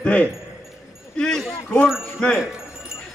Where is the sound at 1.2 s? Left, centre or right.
Centre.